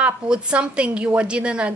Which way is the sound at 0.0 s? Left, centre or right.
Centre.